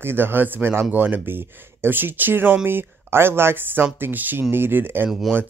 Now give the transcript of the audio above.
The husband I'm going to be. If she cheated on me, I lacked something she needed and wanted.